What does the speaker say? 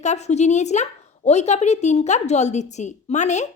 cup সুজি নিয়েছিলাম, ওই কাপেরই 3 কাপ জল দিচ্ছি, মানে